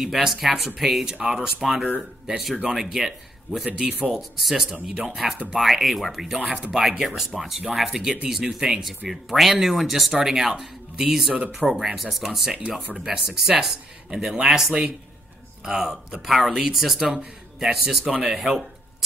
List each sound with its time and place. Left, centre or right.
0.0 s speech: centre
3.6 s speech: centre
4.2 s speech: centre
18.3 s a sound: centre